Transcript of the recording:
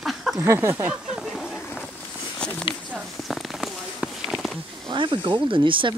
Well, I have a golden. He's 7.